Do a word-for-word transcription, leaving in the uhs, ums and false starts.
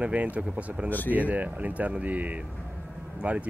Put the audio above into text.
Evento che possa prendere Sì. piede all'interno di vari tipi.